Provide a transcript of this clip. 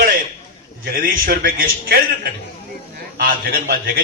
ಜಗದೀಶ್ವರ ಬಗ್ಗೆ ಎಷ್ಟು ಹೇಳಿದ್ರು ಕಡಿಮೆ. ಆ ಜಗನ್ಮ.